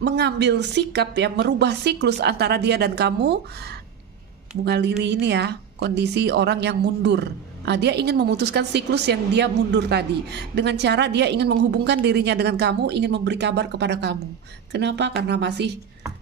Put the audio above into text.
Mengambil sikap ya, merubah siklus antara dia dan kamu. Bunga lili ini ya, kondisi orang yang mundur. Nah, dia ingin memutuskan siklus yang dia mundur tadi dengan cara dia ingin menghubungkan dirinya dengan kamu, ingin memberi kabar kepada kamu. Kenapa? Karena masih